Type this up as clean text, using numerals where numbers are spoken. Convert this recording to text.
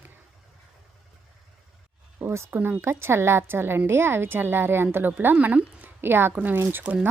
పోసుకున్నాక చల్లార్చాలండి. అవి చల్లారే అంత లోపల మనం ఈ ఆకును వేయించుకుందాం.